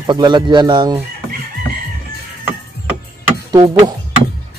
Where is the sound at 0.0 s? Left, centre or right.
Centre.